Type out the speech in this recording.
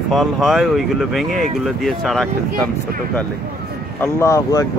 ফল হয় ওইগুলো ভেঙে এগুলো দিয়ে চারা খেলতাম ছোটকালে। আল্লাহু আকবার।